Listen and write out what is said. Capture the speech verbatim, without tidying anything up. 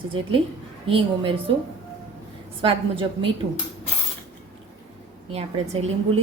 જેટલી હિંગ ઉમેરશું, સ્વાદ મુજબ મીઠું. અહીંયા આપણે જે લીંબુ.